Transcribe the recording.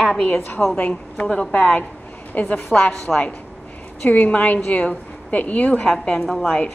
Abby is holding, the little bag, is a flashlight to remind you that you have been the light.